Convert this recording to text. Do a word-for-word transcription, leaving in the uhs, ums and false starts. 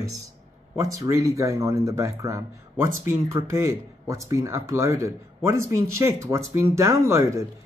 S. What's really going on in the background? What's been prepared? What's been uploaded? What has been checked? What's been downloaded?